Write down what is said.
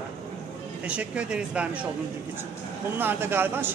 Teşekkür ederiz vermiş olduğunuz bilgi için. Bunlar da galiba.